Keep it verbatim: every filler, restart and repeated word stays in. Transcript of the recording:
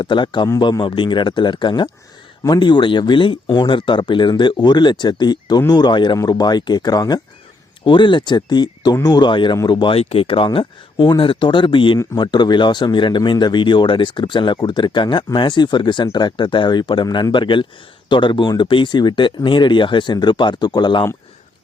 இடத்துல கம்பம் அப்படிங்கிற இடத்துல இருக்காங்க. வண்டியுடைய விலை ஓனர் தரப்பிலிருந்து ஒரு லட்சத்தி தொண்ணூறாயிரம் ரூபாய் கேட்குறாங்க. ஒரு லட்சத்தி தொண்ணூறாயிரம் ரூபாய் கேட்குறாங்க. ஓனர் தொடர்பு எண் மற்றும் விலாசம் இரண்டுமே இந்த வீடியோவோட டிஸ்கிரிப்ஷனில் கொடுத்துருக்காங்க. மேசி ஃபர்குசன் டிராக்டர் தேவைப்படும் நண்பர்கள் தொடர்பு கொண்டு பேசிவிட்டு நேரடியாக சென்று பார்த்து கொள்ளலாம்.